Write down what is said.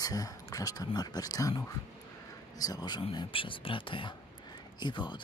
Klasztor Norbertanów, założony przez brata Iwo.